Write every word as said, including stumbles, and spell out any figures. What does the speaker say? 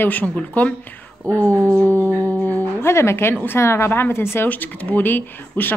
واش نقول لكم، وهذا مكان. وسنة رابعه ما تنساوش تكتبوا لي واش.